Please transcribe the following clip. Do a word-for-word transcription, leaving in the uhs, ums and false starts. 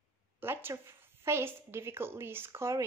Lecter faced difficulty scoring.